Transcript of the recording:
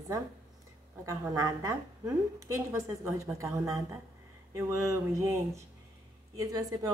Macarronada. Quem de vocês gosta de macarronada? Eu amo, gente. E esse vai ser meu